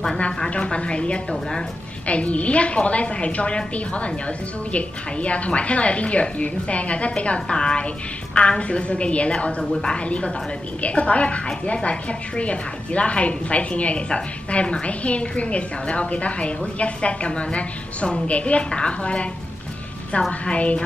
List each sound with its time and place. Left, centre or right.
0.5 s a woman's voice: left
9.6 s speech: centre
9.9 s a woman's voice: left